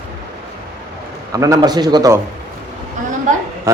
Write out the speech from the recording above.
আপনার নাম্বার শেষে কত? আমার নাম্বার?